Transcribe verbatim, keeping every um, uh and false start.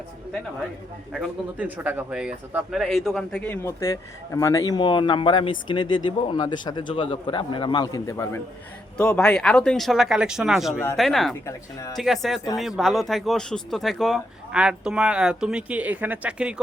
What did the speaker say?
ছিল, তাই না ভাই? এখন কিন্তু তিনশো টাকা হয়ে গেছে। তো আপনারা এই দোকান থেকে ইমোতে মানে ইমো নাম্বার আমি স্ক্রিনে দিয়ে দিব, ওনাদের সাথে যোগাযোগ করে আপনারা মাল কিনতে পারবেন। তো ভাই আরো তো ইনশাল্লাহ কালেকশন আসবে, তাই না? ঠিক আছে, তুমি ভালো থাকো, সুস্থ থাকো। আর তোমার আহ, তুমি কি এখানে চাকরি?